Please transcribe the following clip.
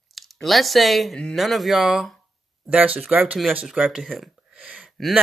Let's say none of y'all that are subscribed to me are subscribed to him.